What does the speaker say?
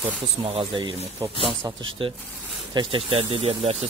Korpus mağaza 20 topdan satışdır. Tək-tək də əldə edə bilərsiniz.